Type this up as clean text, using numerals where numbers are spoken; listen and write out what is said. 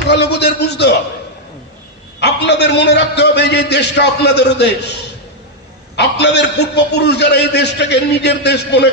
সংখ্যালঘুদের বুঝতে হবে, আপনাদের মনে রাখতে হবে যে এই দেশটা আপনাদেরও দেশ। আপনাদের পূর্বপুরুষ যারা এই দেশটাকে নিজের দেশ মনে